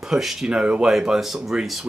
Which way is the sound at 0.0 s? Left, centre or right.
Centre.